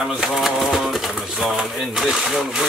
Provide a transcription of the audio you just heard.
Amazon. In this one we